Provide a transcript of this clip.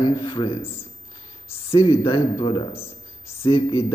Friends, save a dying brothers, save a.